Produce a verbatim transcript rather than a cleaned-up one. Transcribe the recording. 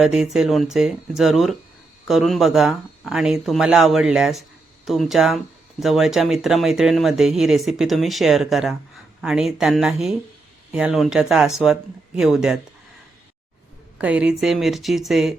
हळदीचे लोणचे जरूर करून बघा आणि तुम्हाला आवडल्यास तुमच्या जवळच्या मित्रमैत्रिणींमध्ये ही रेसिपी तुम्ही शेअर करा आणि त्यांनाही या लोणच्याचा आस्वाद घेऊ द्यात. कैरीचे, मिरचीचे.